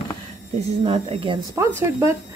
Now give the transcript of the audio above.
This is not, again, sponsored, but